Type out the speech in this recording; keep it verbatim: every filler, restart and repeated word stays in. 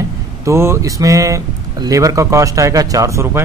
तो इसमें लेबर का कॉस्ट आएगा चार सौ रुपये।